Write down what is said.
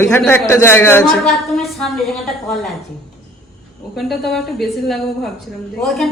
ওইখানটা একটা জায়গা আছে। তোমার বাথরুমের সামনে যেখানটা কল আছে, ওখানটা তো আবার একটা বেসিন লাগাবো ভাবছিলাম। ওইখানটা।